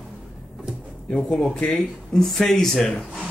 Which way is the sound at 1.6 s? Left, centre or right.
Centre.